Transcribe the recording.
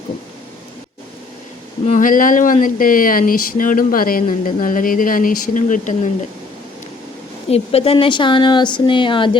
മോഹൻലാൽ വന്നിട്ട് അനീഷിനോടും പറയുന്നുണ്ട്. നല്ല രീതിയിൽ അനീഷിനും കിട്ടുന്നുണ്ട്. ഇപ്പം തന്നെ ഷാനവാസിന് ആദ്യം.